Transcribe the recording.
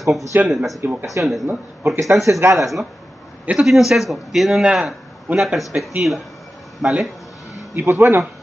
Confusiones, las equivocaciones, ¿no? Porque están sesgadas, ¿no? Esto tiene un sesgo, tiene una perspectiva, ¿vale? Y pues bueno,